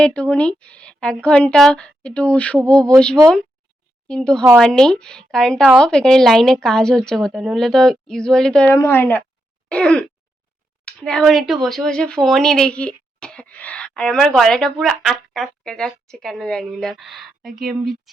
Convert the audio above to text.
একটুখানি 1 ঘন্টা একটু শোবো, বসবো, কিন্তু হওয়ার নেই, কারেন্টটা অফ। এখানে লাইনে কাজ হচ্ছে কোথাও, নইলে তো ইউজুয়ালি তো এরম হয় না। এখন একটু বসে বসে ফোনই দেখি। আর আমার গলাটা পুরো আটকে আটকে যাচ্ছে, কেন জানি না। গেম।